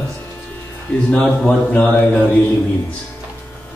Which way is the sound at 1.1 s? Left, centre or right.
Centre.